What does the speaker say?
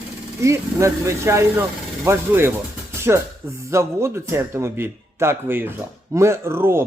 І надзвичайно важливо, що з заводу цей автомобіль так виїжджав. Ми робимо.